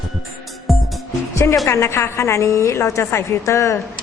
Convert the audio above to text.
เช่นเดียวกันนะคะ ขณะนี้เราจะใส่ฟิลเตอร์